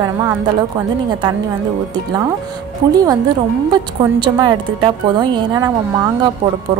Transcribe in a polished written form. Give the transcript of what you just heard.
வேணுமோ அந்தளவுக்கு வந்து நீங்கள் தண்ணி வந்து ஊற்றிக்கலாம். புளி வந்து ரொம்ப கொஞ்சமாக எடுத்துக்கிட்டால் போதும். ஏன்னா நம்ம மாங்காய் போட போகிறோம்.